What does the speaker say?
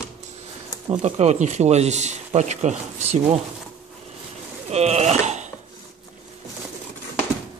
Вот такая вот нехилая здесь пачка всего.